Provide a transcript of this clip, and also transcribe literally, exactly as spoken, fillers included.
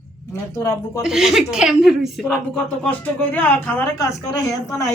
মানে তোর আব্বু কত কষ্ট কেমনে রইছে? তোর আব্বু কত কষ্ট কইরা খামারে কাজ করে, হ্যাঁ তো।